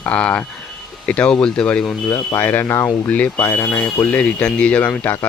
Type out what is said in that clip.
আর এটাও বলতে পারি বন্ধুরা, পায়রা না উড়লে, পায়রা না এ করলে রিটার্ন দিয়ে যাবে, আমি টাকা।